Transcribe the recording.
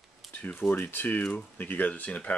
242. I think you guys have seen a pattern.